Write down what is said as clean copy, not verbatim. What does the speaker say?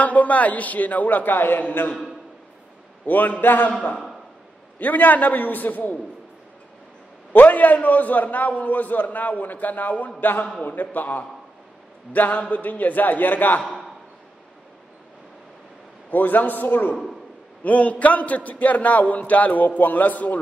Dahimbu maa yi sheena, wula ka a yɛn niŋ? O ni dahim ma. Yi bi nya Anabi Yusufu? O ni yɛli ni o zɔri Naawuni, o zɔri Naawuni, ka Naawuni dahim o ni paɣa. Dahimbu din nyɛ zaɣ yɛriga. Ka o zaŋ suɣulo. Ŋun kam ti kpɛri Naawuni taali, o kɔŋla suɣulo.